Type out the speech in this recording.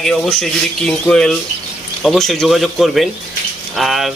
অবশ্যই যদি কিং কোয়েল অবশ্যই যোগাযোগ করবেন। আর।